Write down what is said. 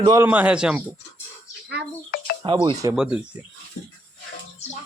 ડોલમાં હે શેમ્પુ. સાબુ છે, બધું છે.